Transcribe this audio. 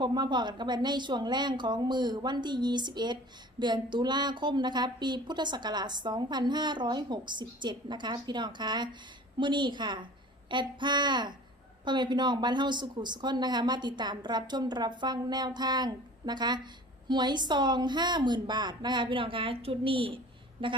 พบมาพ้อกันกับแอดในช่วงแลงของมื้อวันที่ 21 เดือนตุลาคมนะคะ ปีพุทธศักราช 2567 นะคะ พี่น้องคะ มื้อนี้ค่ะ แอดพาพ่อแม่พี่น้องบ้านเฮาสุขุสุคนนะคะ มาติดตามรับชมรับฟังแนวทางนะคะ หวยซอง 50,000 บาทนะคะ พี่น้องคะ ชุดนี้นะคะ